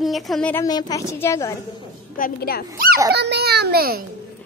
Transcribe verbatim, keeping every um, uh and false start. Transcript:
Minha cameraman a partir de agora. Vai me gravar. Cameraman.